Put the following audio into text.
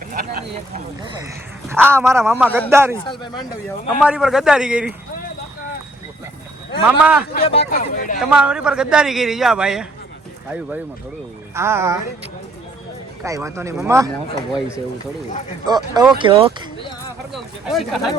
આ મારા મામા ગદ્દારી, અમારી પર ગદ્દારી કરી. મામા, તમારી પર ગદ્દારી કરી જા ભાઈ. ભાઈ ભાઈમાં થોડું. હા, કઈ વાંધો નહીં મામા. મોટો ભાઈ છે એવું થોડું. Okay.